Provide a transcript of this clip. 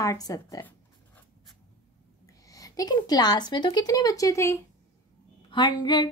60-70। लेकिन क्लास में तो कितने बच्चे थे? 100।